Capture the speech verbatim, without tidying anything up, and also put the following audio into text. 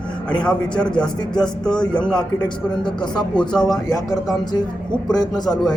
आणि हा विचार जास्तीत जास्त यंग आर्किटेक्ट्सपर्यंत कसा पोहोचावा याकरता आमचे खूप प्रयत्न चालू आहेत.